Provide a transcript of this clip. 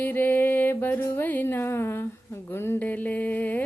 ఊపిరే బరువైనా గుండెలే.